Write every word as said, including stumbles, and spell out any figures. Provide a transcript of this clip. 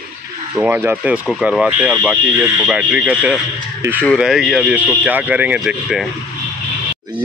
तो वहाँ जाते हैं, उसको करवाते हैं। और बाकी ये बैटरी का तो इशू रहेगी, अभी इसको क्या करेंगे देखते हैं।